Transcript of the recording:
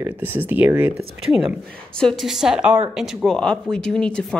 This is the area that's between them. So to set our integral up, we do need to find